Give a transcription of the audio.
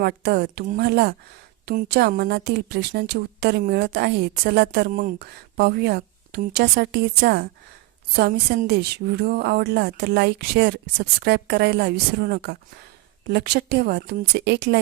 वाटतं तुम्हाला तुमच्या मनातील प्रश्नांचे उत्तर मिळत आहे. चला तर मग पाहूया तुमच्यासाठीचा स्वामी संदेश. व्हिडिओ आवडला तर like, share, subscribe करायला विसरू नका. लक्षात ठेवा, तुमचे एक लाईक.